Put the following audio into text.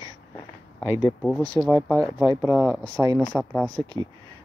Aí depois você vai para sair nessa praça aqui.